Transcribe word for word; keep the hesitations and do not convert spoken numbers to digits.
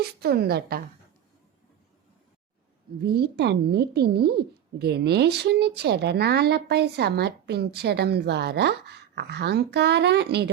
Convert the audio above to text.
ఇస్తుందట. వీటన్నిటినీ గణేశుని చరణాలపై సమర్పించడం ద్వారా అహంకార నిరో.